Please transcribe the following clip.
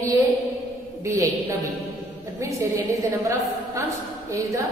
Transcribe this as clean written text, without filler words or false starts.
A B I Nabi. That means here n is the number of terms, A is the